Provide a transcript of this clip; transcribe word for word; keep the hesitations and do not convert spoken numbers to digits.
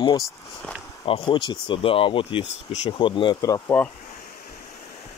Мост. А хочется, да, а вот есть пешеходная тропа.